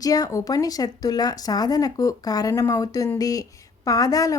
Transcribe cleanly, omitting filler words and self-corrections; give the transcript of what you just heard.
ఉపనిషత్తుల సాధనకు కారణమవుతుంది. పాదాల.